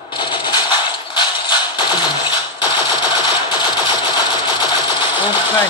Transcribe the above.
Ok.